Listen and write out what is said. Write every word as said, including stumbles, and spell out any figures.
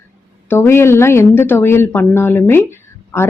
துவையல்லாம் எந்த துவையல் பண்ணாலுமே.